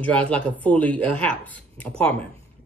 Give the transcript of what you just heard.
Dries like a fully a house, apartment.